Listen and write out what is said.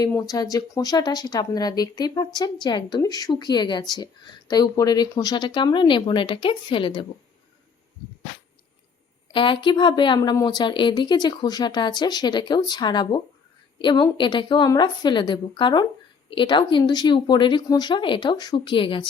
এই মোচার যে খোসাটা সেটা আপনারা দেখতেই পাচ্ছেন যে একদমই শুকিয়ে গেছে। তাই উপরের এই খোসাটাকে আমরা নেব না, এটাকে ফেলে দেব। একইভাবে আমরা মোচার এদিকে যে খোসাটা আছে সেটাকেও ছাড়াবো এবং এটাকেও আমরা ফেলে দেব, কারণ এটাও কিন্তু সেই উপরেরই খোসা, এটাও শুকিয়ে গেছে।